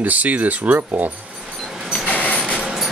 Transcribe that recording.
To see this ripple.